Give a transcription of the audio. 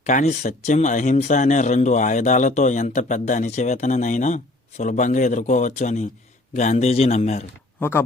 కానీ సత్యం, అహింస అనే రెండు ఆయుధాలతో ఎంత పెద్ద అణిచివేతనైనా సులభంగా ఎదుర్కోవచ్చు అని గాంధీజీ నమ్మారు. ఒక.